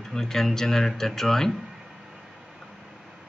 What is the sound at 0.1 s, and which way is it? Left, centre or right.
Speech, centre.